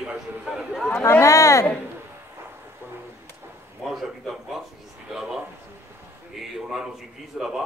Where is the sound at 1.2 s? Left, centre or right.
Left.